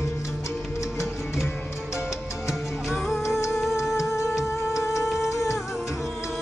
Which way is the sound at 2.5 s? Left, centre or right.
Centre.